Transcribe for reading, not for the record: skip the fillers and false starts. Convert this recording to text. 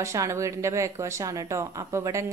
വശമാണ്, വീടിന്റെ ബാക്ക് വശമാണ് കേട്ടോ. അപ്പോൾ ഇവിടെ.